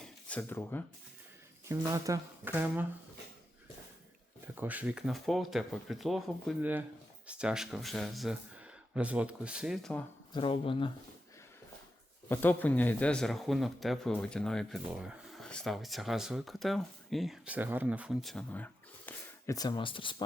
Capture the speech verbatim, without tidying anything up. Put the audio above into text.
Це друга кімната окрема. Також вікна в пол, тепла підлога буде, стяжка вже з розводкою світла зроблена. Отоплення йде за рахунок теплої водяної підлоги. Ставиться газовий котел, і все гарно функціонує. І це мастер.